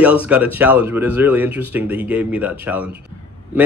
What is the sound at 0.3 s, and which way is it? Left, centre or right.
Speech, centre.